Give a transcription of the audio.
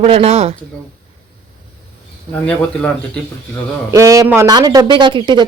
ಬಿಡೋಣ. ನನಗೆ ಗೊತ್ತಿಲ್ಲ ಅಂತ ಟಿಪ್ ಇರ್ತಿರೋದು. ಏ, ನಾನು ಡಬ್ಬಿಗೆ ಹಾಕಿ ಇಟ್ಟಿದ್ದೆ.